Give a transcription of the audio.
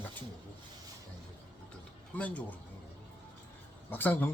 친 거고 그냥 이제 어떤 표면적으로 본 거고 막상.